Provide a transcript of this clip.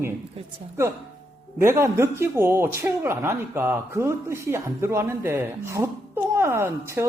그렇죠. 그러니까 내가 느끼고 체험을 안 하니까 그 뜻이 안 들어왔는데 하루 동안 체험.